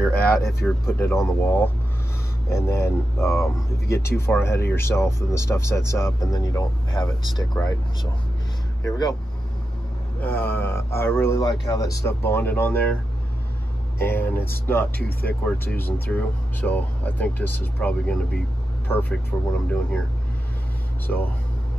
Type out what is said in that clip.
You're at if you're putting it on the wall. And then if you get too far ahead of yourself, then the stuff sets up and then you don't have it stick right. So here we go. I really like how that stuff bonded on there, and it's not too thick where it's oozing through. So I think this is probably going to be perfect for what I'm doing here. So.